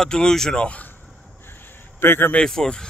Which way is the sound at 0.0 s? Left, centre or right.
Centre.